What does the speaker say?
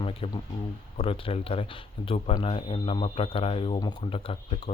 ಪುರೋಹಿತರು ಹೇಳ್ತಾರೆ ಧೂಪನ ನಮ್ಮ ಪ್ರಕಾರ ಹೋಮ ಕುಂಡಕ್ಕೆ ಹಾಕಬೇಕು.